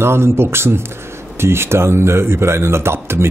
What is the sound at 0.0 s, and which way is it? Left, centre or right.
Speech, right.